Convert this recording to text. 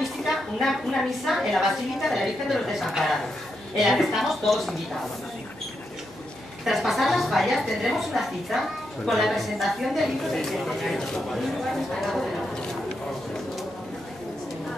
Una misa en la Basílica de la Virgen de los Desamparados, en la que estamos todos invitados. Tras pasar las fallas tendremos una cita con la presentación del libro del centenario, un lugar destacado de la ciudad.